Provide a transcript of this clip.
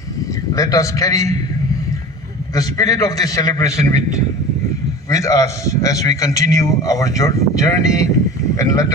Let us carry the spirit of this celebration with us as we continue our journey, and let